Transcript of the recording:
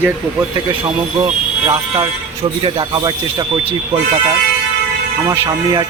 উপর থেকে সমগ্র রাস্তার ছবিটা দেখাবার চেষ্টা করছি কলকাতার। আমার সামনেই আছে।